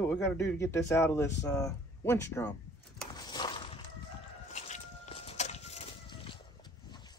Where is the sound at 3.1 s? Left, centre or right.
Centre.